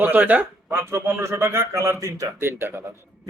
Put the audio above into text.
কত এটা? মাত্র 1500 টাকা, কালার তিনটা। তিনটা কালার।